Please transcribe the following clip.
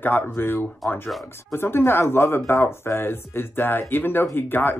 got Rue on drugs. But something that I love about Fez is that even though he got